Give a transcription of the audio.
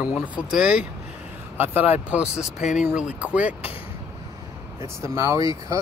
A wonderful day. I thought I'd post this painting really quick. It's the Maui.